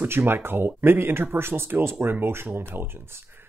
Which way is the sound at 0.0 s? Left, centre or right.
Right.